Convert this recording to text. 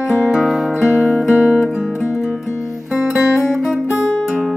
(no speech)